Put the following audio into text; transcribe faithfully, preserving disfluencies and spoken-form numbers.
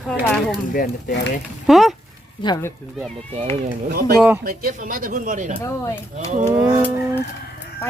เพราะว่าห่ม แบนแต่เลย ฮะ อยากเล็กเป็นแบนแต่เลยเนาะ ไปไปเก็บเอามาแต่พุ่นบ่นี่น่ะ โดย อืม ไป